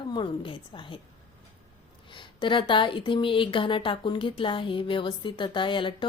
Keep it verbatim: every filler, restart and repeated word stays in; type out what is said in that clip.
मळून घ्यायचं आहे. तर आता इथे मी एक घाणा टाकून घेतला आहे व्यवस्थित. आता याला.